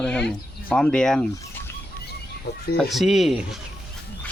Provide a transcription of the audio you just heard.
เลยครับนี่หอมแดง ผักชี ผักชี